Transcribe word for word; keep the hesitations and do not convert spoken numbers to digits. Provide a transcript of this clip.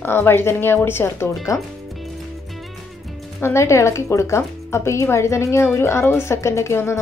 വഴുതനങ്ങ കൂടി ചേർത്ത് കൊടുക്കാം. നന്നായിട്ട് ഇളക്കി കൊടുക്കാം. അപ്പോൾ ഈ വഴുതനങ്ങ ഒരു അറുപത് സെക്കൻഡൊക്കെ ഒന്ന്.